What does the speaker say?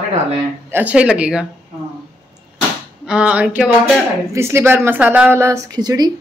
डाले हैं, अच्छा ही लगेगा। हाँ। क्या बोलते हैं, पिछली बार मसाला वाला खिचड़ी।